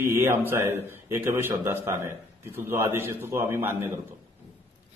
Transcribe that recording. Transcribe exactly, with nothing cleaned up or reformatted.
हे आमचं आहे एकमेव श्रद्धास्थान आहे. तिथून जो आदेश येतो तो आम्ही मान्य करतो.